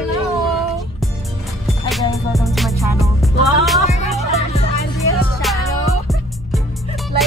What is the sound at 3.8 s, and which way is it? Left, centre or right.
Music, centre.